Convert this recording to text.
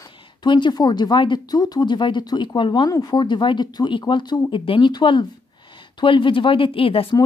24 divided 2، 2 divided 2 equal 1، و 4 divided 2 equal 2، اداني 12. 12 divided إيه؟ The small.